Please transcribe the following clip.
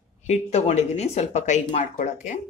ಹಿಟ್ಟು ತೊಗೊಂಡಿದ್ದೀನಿ ಸ್ವಲ್ಪ ಕೈಗೆ ಮಾಡ್ಕೊಳ್ಳೋಕ್ಕೆ.